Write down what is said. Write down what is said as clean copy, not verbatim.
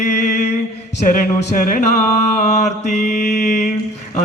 ಶರಣು ಶರಣಾರ್ಥಿ.